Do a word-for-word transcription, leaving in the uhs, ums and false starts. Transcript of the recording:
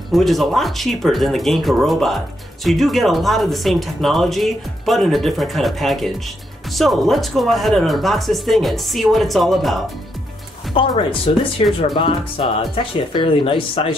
Which is a lot cheaper than the Ganker robot. So you do get a lot of the same technology, but in a different kind of package. So let's go ahead and unbox this thing and see what it's all about. Alright, so this here's our box. Uh, it's actually a fairly nice size.